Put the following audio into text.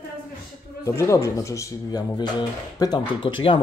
Teraz wiesz, się tu Dobrze, dobrze, no przecież ja mówię, że pytam tylko, czy ja